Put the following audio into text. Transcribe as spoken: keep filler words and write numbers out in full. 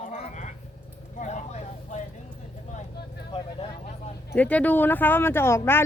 เดี๋ยวจะดูนะคะว่ามันจะออกได้